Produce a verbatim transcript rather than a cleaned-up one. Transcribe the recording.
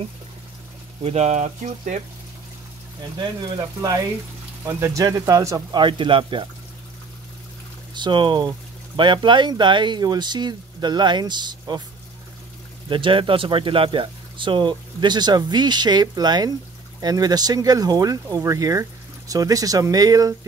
With a Q-tip, and then we will apply on the genitals of our tilapia. So by applying dye, you will see the lines of the genitals of our tilapia. So this is a V-shaped line and with a single hole over here. So this is a male.